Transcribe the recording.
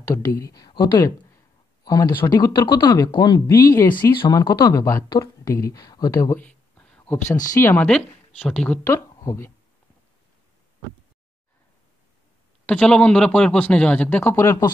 Degree. অতএব আমাদের সঠিক উত্তর কত হবে? কোণ BAC সমান কত হবে? 72 ডিগ্রি। অতএব অপশান সি আমাদের সঠিক উত্তর হবে। তো চলো বন্ধুরা, পরের প্রশ্নে যাওয়া যাক। দেখো পরের প্রশ্ন।